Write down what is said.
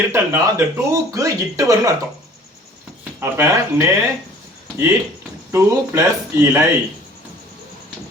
இருட்டல்னா அந்த டூக்கு இட்டு வரும்னு அர்த்தம். அப்ப நே it two plus இலை.